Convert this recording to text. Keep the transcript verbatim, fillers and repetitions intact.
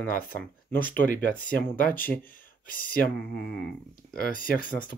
Ананасом. Ну что, ребят, всем удачи, всем, э, всех с наступающим.